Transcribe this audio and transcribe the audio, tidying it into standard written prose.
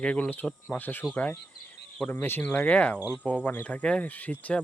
এগুলো চৈত মাসে শুকায়, পরে মেশিন লাগে অল্প পানি থাকে সিঁচে।